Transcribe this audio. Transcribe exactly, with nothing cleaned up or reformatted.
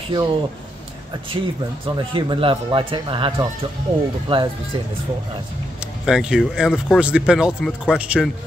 Pure achievements on a human level, I take my hat off to all the players we've seen this fortnight. Thank you. And of course, the penultimate question.